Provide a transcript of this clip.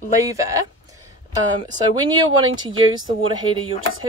lever. So when you're wanting to use the water heater, you'll just